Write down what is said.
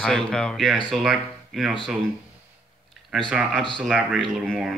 Higher power. Yeah, so like, you know, so, all right, so I'll just elaborate a little more.